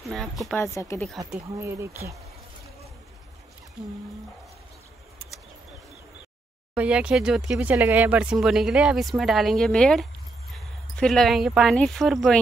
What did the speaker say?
मैं आपको पास जाके दिखाती हूँ, ये देखिए। भैया खेत जोत के भी चले गए हैं बरसीम बोने के लिए। अब इसमें डालेंगे मेड़, फिर लगाएंगे पानी, फिर बोएंगे।